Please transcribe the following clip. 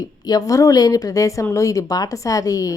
ఎవ్వరూ లేని ప్రదేశంలో ఇది బాటసారి.